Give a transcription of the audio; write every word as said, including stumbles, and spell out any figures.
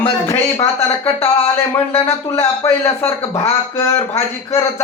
मग दही भाताला कटाळा आलाय म्हणलं ना तुला, पहिल्यासारखं भाकर भाजी करत.